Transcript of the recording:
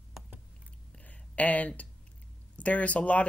And there is a lot